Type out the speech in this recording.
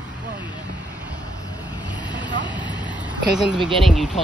Well, yeah. Because in the beginning you told